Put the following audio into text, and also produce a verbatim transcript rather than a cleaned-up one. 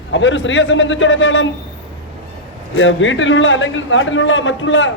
അപ്പോൾ ഒരു സ്ത്രീയെ സംബന്ധിച്ചിടത്തോളം ഏ, വീട്ടിലുള്ള അല്ലെങ്കിൽ നാട്ടിലുള്ള മറ്റുള്ള.